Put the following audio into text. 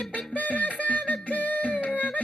பெத்த ராசாவுக்கு.